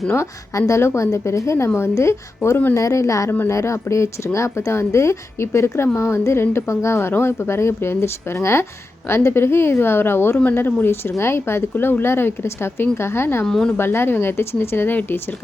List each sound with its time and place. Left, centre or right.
0.1 s a woman's voice: left
13.4 s a woman's voice: centre
13.7 s speech: left